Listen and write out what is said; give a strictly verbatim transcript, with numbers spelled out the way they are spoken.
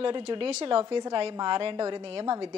ഒരു ജുഡീഷ്യൽ ഓഫീസറായി മാറേണ്ട ഒരു നിയമ.